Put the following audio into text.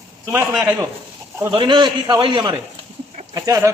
সুমায় সুমায় খাইবো। ও ধরি না কি খাওয়াইলি আমারে। আচ্ছা।